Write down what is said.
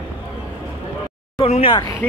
Con una